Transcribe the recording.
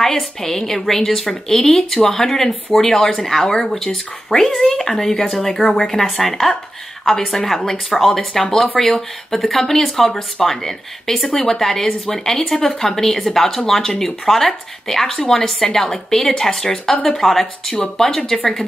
Highest paying. It ranges from $80 to $140 an hour, which is crazy. I know you guys are like, girl, where can I sign up? Obviously, I'm gonna have links for all this down below for you, but the company is called Respondent. Basically what that is, is when any type of company is about to launch a new product, they actually wanna send out like beta testers of the product to a bunch of different